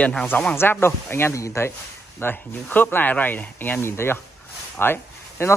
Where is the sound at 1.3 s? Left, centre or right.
Left.